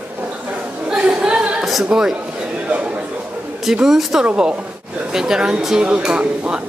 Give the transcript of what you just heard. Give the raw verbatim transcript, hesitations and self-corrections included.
すごい。自分ストロボ。ベテランチームかは。